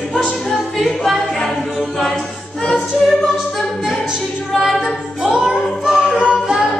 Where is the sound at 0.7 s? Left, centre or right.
Centre.